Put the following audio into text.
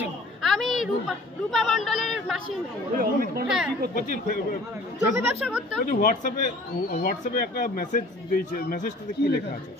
আমি রূপা মণ্ডলের মাসির মেয়ে। হ্যাঁ। বলছি জমি ব্যবসা করতো। বলছি হোয়াটসঅ্যাপে একটা মেসেজ দিয়েছে, মেসেজটাতে কি লেখা আছে?